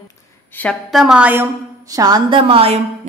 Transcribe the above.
ശക്തമായും ശാന്തമായും.